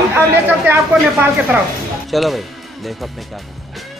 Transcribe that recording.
अब ले चलते हैं आपको नेपाल की तरफ। चलो भाई देखो अब मैं क्या करता हूँ।